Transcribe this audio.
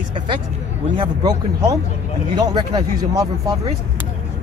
Effect when you have a broken home and you don't recognize who your mother and father is.